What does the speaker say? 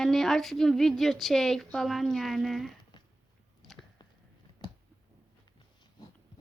Yani artık video çek falan yani.